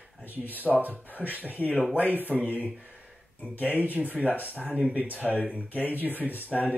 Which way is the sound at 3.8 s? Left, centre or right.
Right.